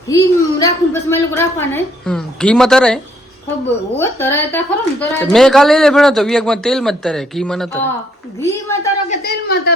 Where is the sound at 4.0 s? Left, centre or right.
Centre.